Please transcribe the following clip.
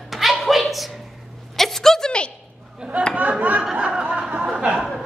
I quit. Excuse me.